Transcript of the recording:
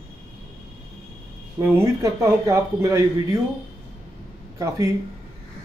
मैं उम्मीद करता हूं कि आपको मेरा ये वीडियो काफ़ी।